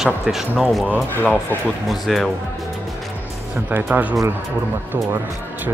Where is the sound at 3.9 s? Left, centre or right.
Right.